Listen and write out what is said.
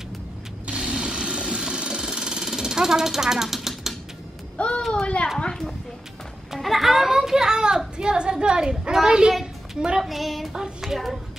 خلص على المسبح أنا. اوه لا ما حنطي. أنا ممكن انط. يلا صار دوري. أنا ضايلي مرة اثنين.